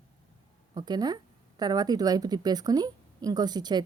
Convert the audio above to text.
ఓకేనా? తర్వాత ఇటువైపు తిప్పేసుకుని ఇంకో స్టిచ్ అయితే.